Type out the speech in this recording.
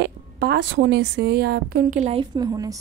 पास होने से या आपके उनके लाइफ में होने से।